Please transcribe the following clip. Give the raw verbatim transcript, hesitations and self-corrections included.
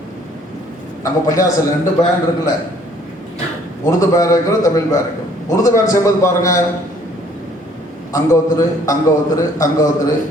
நம்ம பள்ளியாசல் ரெண்டு பயன் இருக்குல்ல, உருது பயன் இருக்கிறோம், தமிழ் பயன் இருக்கிறோம். உருது பயன் செய்யும்போது பாருங்க, அங்கே ஒருத்தர், அங்கே ஒருத்தர், அங்கே ஒருத்தர்.